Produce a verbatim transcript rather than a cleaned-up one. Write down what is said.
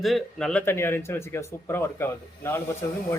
வந்து நல்ல தண்ணியாக இருந்துச்சுன்னு வச்சுக்க, சூப்பராக ஒர்க் ஆகுது. நாலு வருஷத்துக்கு.